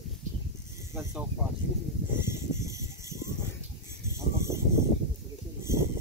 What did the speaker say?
It's gone so fast.